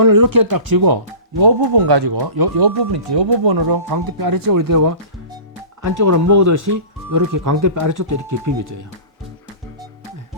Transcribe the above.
오늘 이렇게 딱 쥐고 요 부분 가지고 요 부분 있지, 요 부분으로 광대뼈 아래쪽으로 대고 안쪽으로 모으듯이 이렇게 광대뼈 아래쪽도 이렇게 비벼줘요.